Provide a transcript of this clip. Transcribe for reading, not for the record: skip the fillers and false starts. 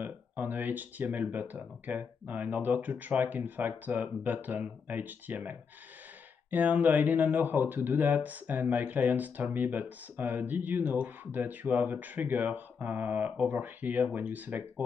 on a HTML button, okay, in order to track, in fact, button HTML. And I didn't know how to do that, and my clients told me, but did you know that you have a trigger over here when you select